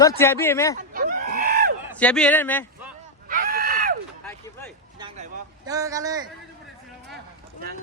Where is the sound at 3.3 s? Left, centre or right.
Right.